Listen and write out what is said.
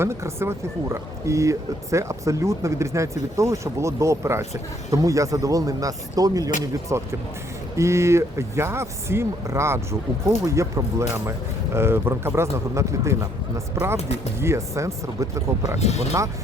Мене красива фігура, і це абсолютно відрізняється від того, що було до операції. Тому я задоволений на 100 мільйонів відсотків. І я всім раджу, у кого є проблеми, воронкообразна грудна клітина, насправді є сенс робити таку операцію. Вона